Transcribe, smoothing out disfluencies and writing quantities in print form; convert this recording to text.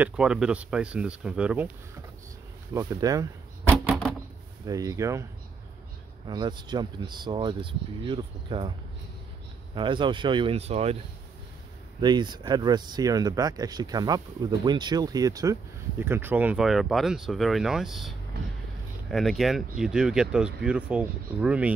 Get quite a bit of space in this convertible. Lock it down. There you go. And let's jump inside this beautiful car. Now, as I'll show you inside, these headrests here in the back actually come up with the windshield here too. You control them via a button, so very nice. And again, you do get those beautiful roomy